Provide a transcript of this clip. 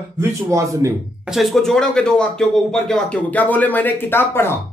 which was new. अच्छा, इसको जोड़ोगे दो वाक्यों को, ऊपर के वाक्यों को, क्या बोले? मैंने किताब पढ़ा।